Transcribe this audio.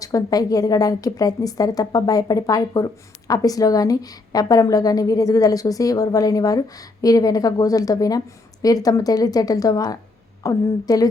పైకి ఎదగడానికి ప్రయత్నిస్తారు తప్ప భయపడి పారిపోరు. ఆఫీసులో కానీ వ్యాపారంలో కానీ వీరి ఎదుగుదల చూసి ఓర్వలేని వారు వీరి వెనుక గోతులు తవ్వినా వీరు తమ తెలివితేటలతో.